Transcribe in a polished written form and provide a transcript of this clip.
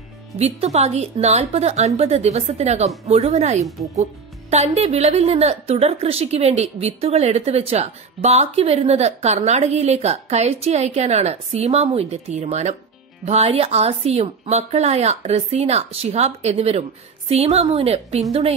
വിത്ത് പാകി 40-50 ദിവസത്തിനകം മുഴുവനായും പൂക്കും. തന്റെ വിളവിൽ നിന്ന് തുടർ കൃഷിക്ക് വേണ്ടി വിത്തുകൾ എടുത്തുവെച്ച് ബാക്കി വരുന്നത് കർണാടകയിലേക്ക് കയറ്റി അയക്കാനാണ് സീമാമുവിന്റെ തീരുമാനം. ഭാര്യ ആസിയും മക്കളായ റസീന, ഷിഹാബ് എന്നിവരും സീമാമുവിന് പിന്തുണ.